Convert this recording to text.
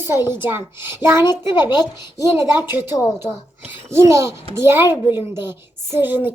Söyleyeceğim. Lanetli bebek yeniden kötü oldu. Yine diğer bölümde sırrını.